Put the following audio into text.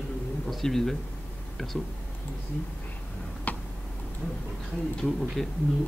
En style visuel, perso. Tout, ok.